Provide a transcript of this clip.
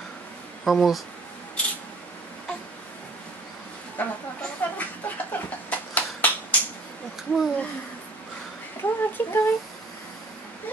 Almost. Come on. Come on, keep going.